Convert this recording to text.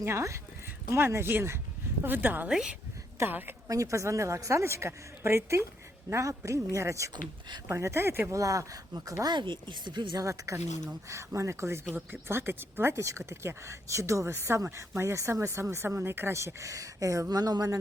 Дня. У мене він вдалий. Так, мені позвонила Оксаночка прийти на примірочку. Пам'ятаєте, була в Миколаєві і собі взяла тканину. У мене колись було платічко таке чудове, саме моє саме-саме-саме найкраще. Воно в мене.